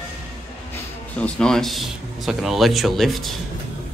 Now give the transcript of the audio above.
Sounds nice. It's like an Electralift.